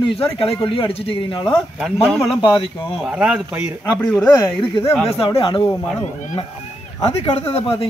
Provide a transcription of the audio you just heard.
Sorry களைக்கொல்லியோ அடிச்சிட்டு இருக்கிறீங்கனாலும் மண் வளம் பாதிக்கும், வராது பயிர். அப்படி ஒரு இருக்குது விவசாயியுடைய அனுபவமான ஒரு உண்மை. அதுக்கு அடுத்ததை பார்த்தீங்க.